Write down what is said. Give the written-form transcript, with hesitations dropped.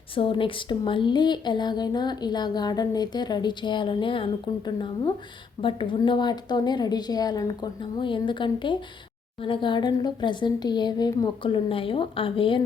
So next మళ్ళీ ఎలాగైనా ఇలా గార్డెన్ అయితే రెడీ చేయాలని అనుకుంటున్నాము. బట్ ఉన్న వాటితోనే రెడీ చేయాలనుకుంటున్నాము. ఎందుకంటే మన గార్డెన్లో ప్రజెంట్ ఏవేవి మొక్కలు ఉన్నాయో అవే.